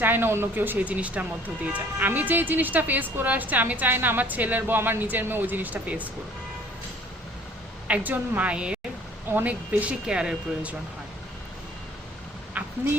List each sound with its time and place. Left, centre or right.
0.0 s speech: right
7.9 s a woman's voice: right
12.6 s a sound: right